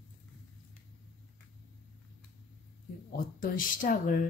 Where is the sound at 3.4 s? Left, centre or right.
Left.